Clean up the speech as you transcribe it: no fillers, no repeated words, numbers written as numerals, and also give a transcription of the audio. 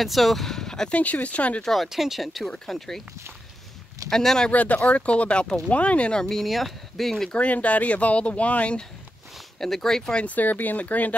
And so I think she was trying to draw attention to her country. And then I read the article about the wine in Armenia being the granddaddy of all the wine, and the grapevines there being the granddaddy.